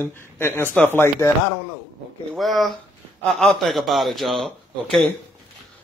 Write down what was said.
and stuff like that. I don't know. Okay, well, I'll think about it, y'all. Okay.